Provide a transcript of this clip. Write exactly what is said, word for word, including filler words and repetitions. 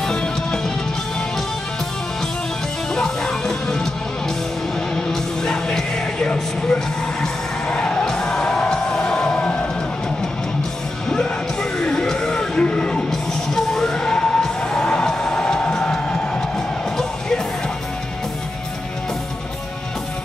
Come on now! Let me hear you scream! Let me hear you scream! Fuck yeah!